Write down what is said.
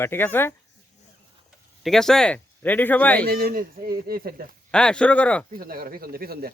ঠিক আছে, ঠিক আছে, রেডি সবাই? হ্যাঁ, শুরু করো। পিছন দে, পিছন দে, পিছন দে।